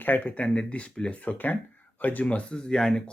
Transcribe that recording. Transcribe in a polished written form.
Kerpetenle diş bile söken, acımasız yani.